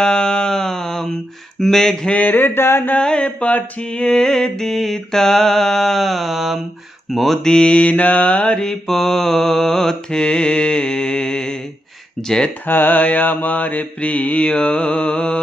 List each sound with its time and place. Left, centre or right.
0.0 s a sound: left
1.6 s mantra: centre
2.2 s a sound: left
3.0 s mantra: left
3.8 s mantra: left; by 7.3 s centre
7.6 s mantra: left
8.5 s mantra: centre
10.1 s mantra: left
12.2 s mantra: centre
12.8 s mantra: left
14.4 s mantra: left